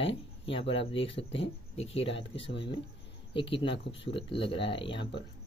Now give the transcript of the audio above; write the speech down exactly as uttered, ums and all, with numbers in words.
यहाँ पर आप देख सकते हैं, देखिए रात के समय में ये कितना खूबसूरत लग रहा है यहाँ पर।